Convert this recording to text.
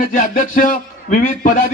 अध्यक्ष, विविध पदाधिकारी.